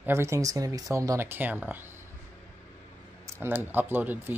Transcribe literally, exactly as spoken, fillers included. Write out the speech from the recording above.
Everything's gonna be filmed on a camera and then uploaded via